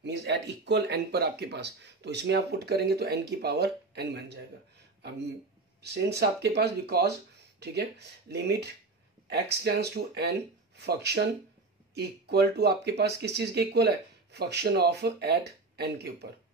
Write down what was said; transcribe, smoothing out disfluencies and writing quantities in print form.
Means at equal N पर आपके पास, तो इसमें आप पुट करेंगे तो एन की पावर एन बन जाएगा। अब सिंस आपके पास because, ठीक है, limit x tends to n function equal to आपके पास किस चीज के इक्वल है, function of eight N के ऊपर।